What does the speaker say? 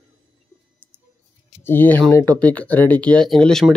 ये हमने topic ready किया है। इंग्लिश।